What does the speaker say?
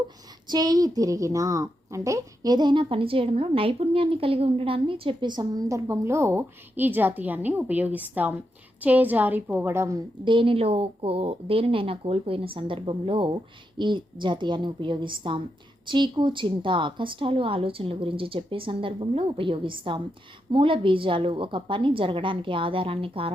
చేయి తిరిగిన అంటే ఏదైనా పని చేయడంలో నైపుణ్యాన్ని కలిగి ఉండడాన్ని చెప్పే సందర్భంలో ఈ జాతీయాన్ని ఉపయోగిస్తాం. చేజారిపోవడం దేనినైనా కోల్పోయిన సందర్భంలో ఈ జాతీయాన్ని ఉపయోగిస్తాం. చీకు చింత కష్టాలు ఆలోచనల గురించి చెప్పే సందర్భంలో ఉపయోగిస్తాం. మూల బీజాలు ఒక పని జరగడానికి ఆధారాన్ని కారణం.